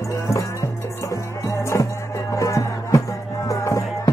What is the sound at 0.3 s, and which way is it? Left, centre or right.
Music, left.